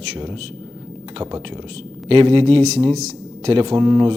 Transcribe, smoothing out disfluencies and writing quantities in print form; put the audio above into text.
Açıyoruz, kapatıyoruz. Evde değilsiniz, telefonunuz.